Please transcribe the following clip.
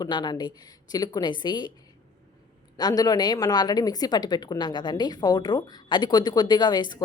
చిలుక్కునేసి అందులోనే మనం already mixie పట్టి పెట్టుకున్నాం కదండి పౌడరు, అది కొద్ది కొద్దిగా వేసుకొని.